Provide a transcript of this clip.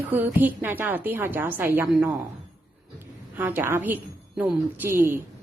คือพริกนะเจ้า ตี้เฮาจะเอาใส่ยำหน่อ เฮาจะเอาพริกหนุ่มจี่